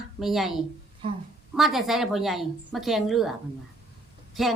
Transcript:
แม่ใหญ่ ค่ะ มาแต่ไสล่ะพ่อใหญ่ มาแข่งเรือเพิ่นว่า แข่ง